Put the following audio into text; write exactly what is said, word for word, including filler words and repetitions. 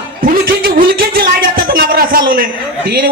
పులికించి ఉలికించి లాగేస్తుంది నవరసాలునే. దీని.